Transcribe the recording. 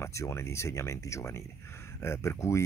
Di insegnamenti giovanili. Per cui